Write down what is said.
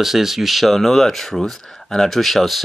Says, you shall know the truth, and the truth shall